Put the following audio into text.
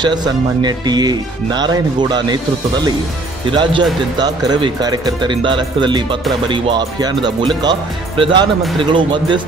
ಸನ್ಮಾನ್ಯ TA Narayanagowda ನೇತೃತ್ವದಲ್ಲಿ ರಾಜ್ಯಾದ್ಯಂತ ಕರವೇ ಕಾರ್ಯಕರ್ತರಿಂದ ರಕ್ತದಲ್ಲಿ ಪತ್ರ ಬರೆಯುವ ಅಭಿಯಾನದ ಮೂಲಕ ಪ್ರಧಾನಮಂತ್ರಿಗಳು ಮಧ್ಯಸ್ಥ.